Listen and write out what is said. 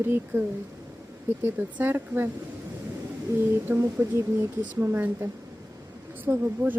Рік піти до церкви і тому подібні якісь моменти. Слово Боже.